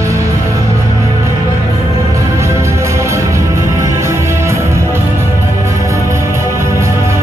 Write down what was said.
(no speech)